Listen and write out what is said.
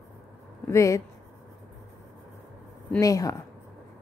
with Neha.